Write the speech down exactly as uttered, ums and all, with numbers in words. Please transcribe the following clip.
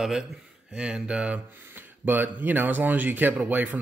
Of it. And, uh, but, you know, as long as you kept it away from